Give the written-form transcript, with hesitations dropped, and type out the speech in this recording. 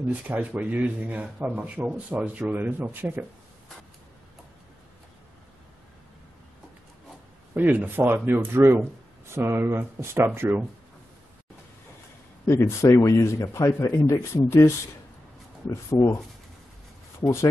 In this case we're using a, I'm not sure what size drill that is, I'll check it. We're using a 5mm drill, so a stub drill. You can see we're using a paper indexing disc with four